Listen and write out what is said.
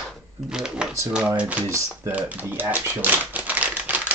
What's arrived is the actual.